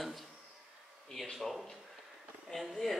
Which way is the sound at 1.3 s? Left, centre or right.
Centre.